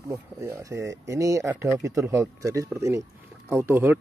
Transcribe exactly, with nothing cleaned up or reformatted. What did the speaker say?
Loh, ya, saya, ini ada fitur hold. Jadi seperti ini, auto hold.